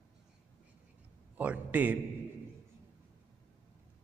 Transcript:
or tape.